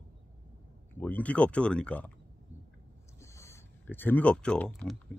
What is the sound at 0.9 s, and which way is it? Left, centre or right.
Speech, centre.